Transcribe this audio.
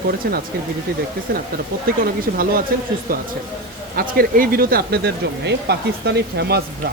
করেছেন, আজকের ভিডিওটি দেখতেছেন, আপনারা প্রত্যেকে অনেক বেশি ভালো আছেন, সুস্থ আছেন। আজকের এই ভিডিওতে আপনাদের জন্য পাকিস্তানি ফেমাস ব্র্যান্ড।